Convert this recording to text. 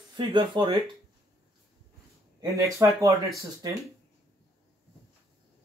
Figure for it in XY coordinate system.